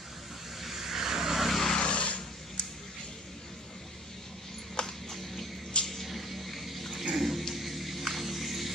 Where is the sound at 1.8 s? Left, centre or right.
Left.